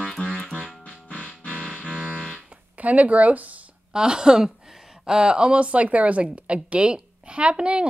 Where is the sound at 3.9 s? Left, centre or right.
Centre.